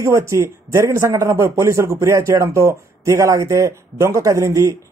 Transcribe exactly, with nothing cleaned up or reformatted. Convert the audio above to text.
వచ్చి జరిగిన సంఘటనపై పోలీసులకు ఫిర్యాదు చేయడంతో తీగలాగితే డొంక కదిలింది.